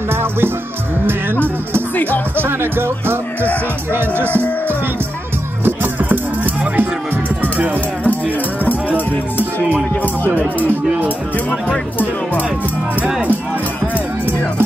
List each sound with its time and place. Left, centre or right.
0.1 s music: right
2.0 s music: left
2.3 s speech: right
3.9 s music: right
5.7 s music: right
8.6 s music: left